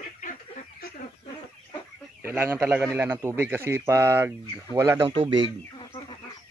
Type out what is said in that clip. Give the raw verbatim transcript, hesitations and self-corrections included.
Kailangan talaga nila ng tubig kasi pag wala daw tubig,